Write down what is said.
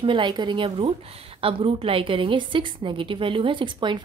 में लाई करेंगे अब रूट लाई करेंगे 6, नेगेटिव वैल्यू है, 6.5।